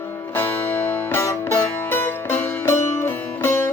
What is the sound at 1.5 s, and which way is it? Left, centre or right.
Music, left.